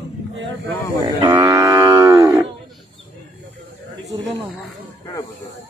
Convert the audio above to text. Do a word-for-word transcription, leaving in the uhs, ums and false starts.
(no speech)